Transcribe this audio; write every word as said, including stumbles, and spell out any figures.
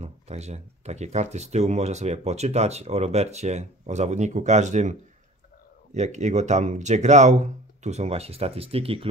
No, także takie karty z tyłu można sobie poczytać o Robercie, o zawodniku każdym, jak jego tam gdzie grał. Tu są właśnie statystyki.